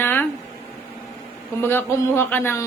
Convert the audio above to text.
Kumbaga kumuha ka ng